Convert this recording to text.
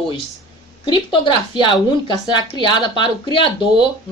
2. Criptografia única será criada para o criador.